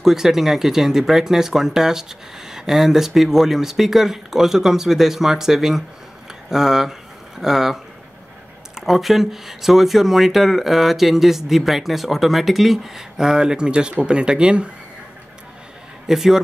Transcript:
Quick setting, I can change the brightness, contrast, and the volume speaker. It also comes with a smart saving option. So if your monitor changes the brightness automatically, let me just open it again. If your